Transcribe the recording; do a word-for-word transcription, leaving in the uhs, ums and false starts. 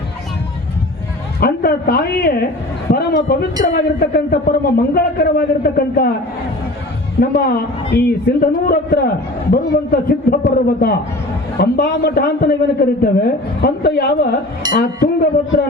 ಅಂತ ತಾಯಿಯೇ ಪರಮ ಪವಿತ್ರವಾಗಿರ್ತಕ್ಕಂಥ, ಪರಮ ಮಂಗಳಕರವಾಗಿರ್ತಕ್ಕಂಥ ನಮ್ಮ ಈ ಸಿಂಧನೂರ ಹತ್ರ ಬರುವಂತ ಸಿದ್ಧ ಪರ್ವತ ಅಂಬಾಮಠ ಅಂತ ನಾವೇನು ಕರಿತೇವೆ ಅಂತ ಯಾವ ಆ ತುಂಗಭದ್ರ.